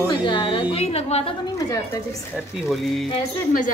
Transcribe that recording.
मजा आ रहा है, कोई लगवाता तो नहीं मजा आता जैसे। हैप्पी होली। ऐसे मजा।